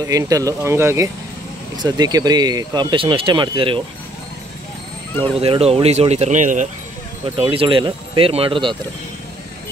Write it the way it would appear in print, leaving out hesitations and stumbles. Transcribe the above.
ಎಂಟಲ್ಲು. ಹಂಗಾಗಿ ಈಗ ಸದ್ಯಕ್ಕೆ ಬರೀ ಕಾಂಪಿಟೇಷನ್ ಅಷ್ಟೇ ಮಾಡ್ತಿದ್ದಾರೆ ಇವು. ನೋಡ್ಬೋದು, ಎರಡು ಅವಳಿ ಜೋಳಿ ಥರನೇ ಇದ್ದಾವೆ. ಬಟ್ ಅವಳಿ ಜೋಳಿ ಅಲ್ಲ, ಪೇರ್ ಮಾಡಿರೋದು ಆ ಥರ.